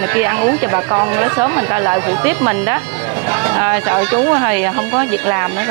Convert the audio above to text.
Này kia ăn uống cho bà con lối sớm mình ta lại phụ tiếp mình đó. Sợ chú thì không có việc làm nữa.